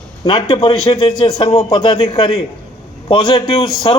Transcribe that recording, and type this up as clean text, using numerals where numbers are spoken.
नाट्य परिषदेचे सर्व पदाधिकारी पॉझिटिव्ह सर्व.